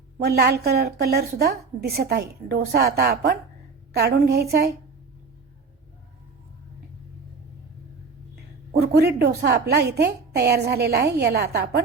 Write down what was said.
व लाल कलरसुद्धा दिसत आहे. डोसा आता आपण काढून घ्यायचा आहे. कुरकुरीत डोसा आपला इथे तयार झालेला आहे. याला आता आपण